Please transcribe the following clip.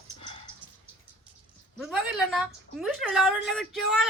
मी बघितलं ना, मिश्र लावलं लगेच चेवायला.